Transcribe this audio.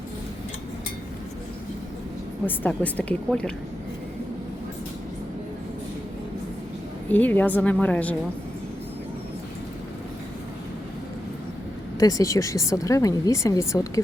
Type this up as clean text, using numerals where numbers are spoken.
Ось так, ось такий колір. І в'язане мережево. 1600 гривень, 8%